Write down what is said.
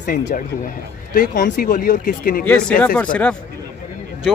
से इंजर्ड हुए हैं। तो ये कौन सी गोली और किसकी निकली? ये सिर्फ और सिर्फ जो।